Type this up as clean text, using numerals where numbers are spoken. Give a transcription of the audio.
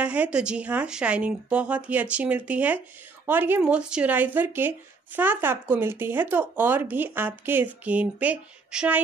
है। तो जी हाँ, शाइनिंग बहुत ही अच्छी मिलती है और ये मॉइस्चराइज़र के साथ आपको मिलती है तो और भी आपके स्किन पे शाइन।